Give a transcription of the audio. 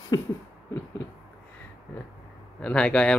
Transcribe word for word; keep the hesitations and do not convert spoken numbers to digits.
Anh hai coi em.